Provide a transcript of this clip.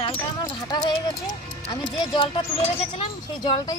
ডালটা আমার ঘাটা হয়ে গেছে। আমি যে জলটা তুলে রেখেছিলাম সেই জলটাই।